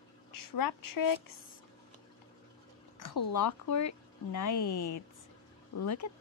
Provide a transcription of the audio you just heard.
Traptrix Clockwork Knight. Look at